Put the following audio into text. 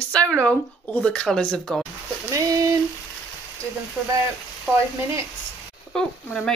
So long, all the colours have gone. Put them in, do them for about 5 minutes. Oh, I'm going to make